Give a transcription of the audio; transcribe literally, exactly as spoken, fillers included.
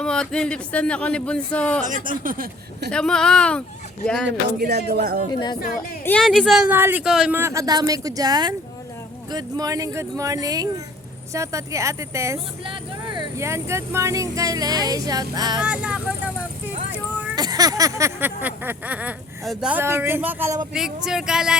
Mo, nilipstan ako ni Bunso. Tama, oh. Yan, Ano po ang ginagawa, oh. Ginagawa. Yan, isa sali ko, yung mga kadamay ko dyan. Good morning, good morning. Shout out kay Ate Tess. Vlogger. Yan, good morning kay Lay. Shout out. Akala ko naman picture. Ano daw, Sorry. picture ba? Akala mo picture? Picture kala.